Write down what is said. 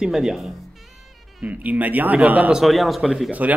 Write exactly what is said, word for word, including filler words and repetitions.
In mediana. Mm, In mediana Ricordando Soriano squalificato. Soriano.